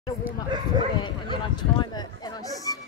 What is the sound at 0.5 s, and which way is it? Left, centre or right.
Speech, centre.